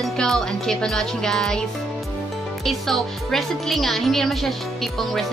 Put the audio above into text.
Go and keep on watching, guys. Okay, so recently nga, hindi naman siya tipong recently.